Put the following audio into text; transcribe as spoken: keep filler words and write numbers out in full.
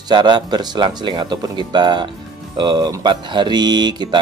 Secara berselang-seling ataupun kita eh, empat hari kita.